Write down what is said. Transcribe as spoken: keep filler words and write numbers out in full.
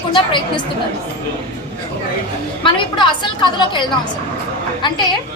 ప్రయత్నిస్తున్నారు. మనం ఇప్పుడు అసలు కథలోకి వెళ్దాం అసలు. అంటే.